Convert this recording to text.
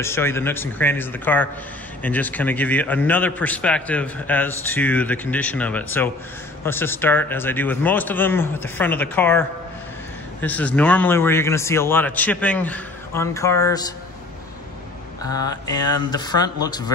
Show you the nooks and crannies of the car and just kind of give you another perspective as to the condition of it. So let's just start, as I do with most of them, with the front of the car. This is normally where you're going to see a lot of chipping on cars, and the front looks